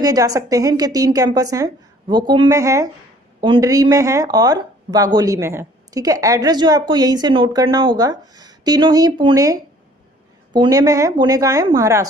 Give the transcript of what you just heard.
जा सकते हैं। इनके 3 कैंपस हैं, वुकुम में है, उंडरी में है और वाघोली में है। ठीक है, एड्रेस जो आपको यहीं से नोट करना होगा, तीनों ही पुणे में है। पुणे कहाँ है? महाराष्ट्र।